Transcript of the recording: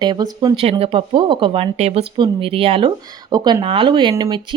Table spoon శనగపప్పు, ఒక 1 table spoon మిరియాలు, ఒక 4 ఎండుమిర్చి.